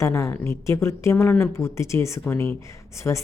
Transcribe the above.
తన నిత్యకృత్యములను పూర్తి చేసుకుని.